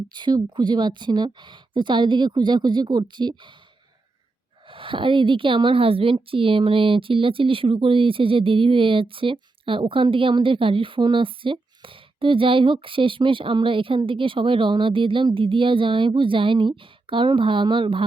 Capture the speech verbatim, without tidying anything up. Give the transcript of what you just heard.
কিচ্ছু খুঁজে পাচ্ছি না। তো চারিদিকে খোঁজাখুঁজি করছি। আর এদিকে আমার হাজব্যান্ড মানে চিল্লাচিল্লি শুরু করে দিয়েছে যে দেরি হয়ে যাচ্ছে, আর ওখান থেকে আমাদের গাড়ির ফোন আসছে। তো যাই হোক, শেষমেশ আমরা এখান থেকে সবাই রওনা দিয়ে দিলাম। দিদি আর জামাইবাবু যায়নি, কারণ আমার।